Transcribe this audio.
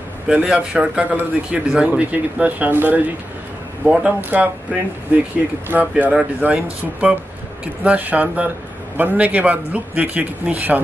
पहले आप शर्ट का कलर देखिए, डिजाइन देखिए कितना शानदार है जी। बॉटम का प्रिंट देखिए कितना प्यारा, डिजाइन सुपर, कितना शानदार। बनने के बाद लुक देखिए कितनी शानदार।